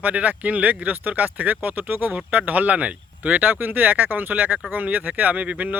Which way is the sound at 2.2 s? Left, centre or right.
Right.